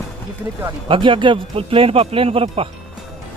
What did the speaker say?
कितनी प्यारी। अग्गे अग्गे प्लेन पा, प्लेन बर्फ पा।